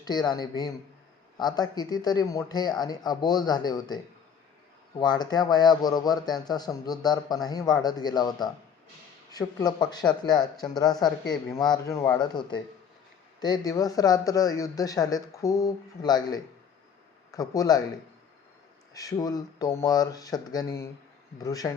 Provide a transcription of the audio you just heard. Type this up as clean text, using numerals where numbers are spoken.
युधिष्ठिर आणि भीम आता कितीतरी मोठे आणि अबोल झाले होते. वाढत्या वयाबरोबर त्यांचा समजूतदारपणाही वाढत गेला होता. शुक्ल पक्षातल्या चंद्रासारखे भीमार्जुन वाढत होते. ते दिवसरात्र युद्धशालेत खपू लागले. शूल, तोमर, शतघ्नी, भृशंडी.